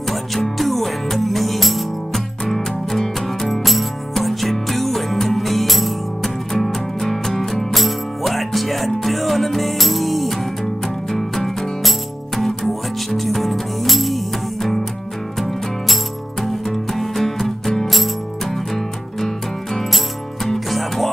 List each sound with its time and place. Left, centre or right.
0.1 s music: centre
13.1 s music: centre